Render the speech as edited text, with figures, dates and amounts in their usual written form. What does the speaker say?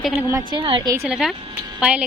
এখানে ঘুমাচ্ছে, আর এই ছেলেটা পায়ে।